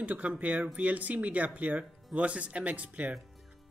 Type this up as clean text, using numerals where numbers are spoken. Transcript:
To compare VLC Media Player versus MX Player.